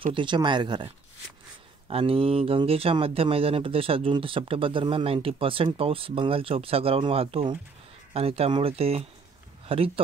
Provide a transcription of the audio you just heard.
संस्कृतीचे माहेरघर आहे. आणि गंगेच्या मध्य मैदानी प्रदेशात जून ते सप्टेंबर दरम्यान 90% पाऊस बंगालच्या उपसागरावरून वाहतो आणि त्यामुळे ते हरित.